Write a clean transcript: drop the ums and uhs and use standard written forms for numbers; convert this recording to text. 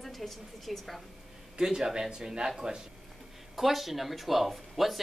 Presentations to choose from. Good job answering that question. Question number 12. What